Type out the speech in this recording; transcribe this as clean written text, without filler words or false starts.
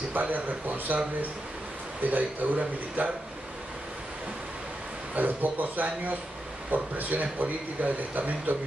Principales responsables de la dictadura militar. A los pocos años, por presiones políticas del estamento